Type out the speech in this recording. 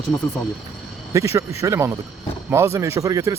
Açılmasını sağlıyor. Peki şöyle mi anladık? Malzemeyi şoföre getirirsen.